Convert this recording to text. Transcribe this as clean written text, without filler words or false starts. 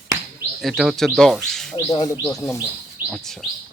এটা হচ্ছে 10। এটা হলো 10 নম্বর। আচ্ছা।